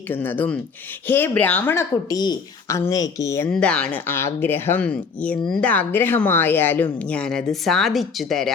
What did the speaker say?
ക്കുന്നതും. ഹേ ബ്രാഹ്മണക്കുട്ടി, അങ്ങേക്ക് എന്താണ് ആഗ്രഹം? എന്താഗ്രഹമായാലും ഞാനത് സാധിച്ചു തരാം.